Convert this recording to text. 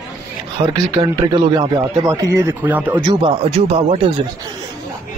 हर किसी कंट्री के लोग यहाँ पे आते हैं। बाकी ये देखो यहाँ पे अजूबा, अजूबा, what is this?